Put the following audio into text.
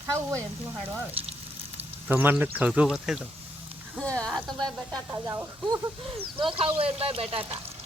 ખાવું હોય એમ ધુહાડો આવે. તો મને નથી ખાવું, તું થઈ જાવ. હા, તો ભાઈ બટાટા જાઓ, ન ખાવું હોય એમ ભાઈ બટાટા.